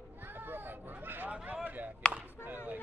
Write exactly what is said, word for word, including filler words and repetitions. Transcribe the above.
I brought my work jacket. It's kind of like.